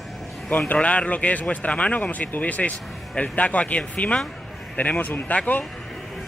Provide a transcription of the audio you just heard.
Controlar lo que es vuestra mano, como si tuvieseis el taco aquí encima. Tenemos un taco.